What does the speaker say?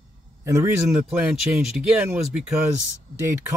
And the reason the plan changed again was because Dade